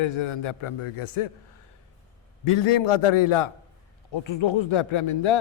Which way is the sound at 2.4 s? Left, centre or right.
Left.